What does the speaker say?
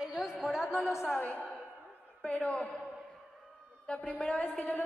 Ellos, Morat no lo sabe, pero la primera vez que yo los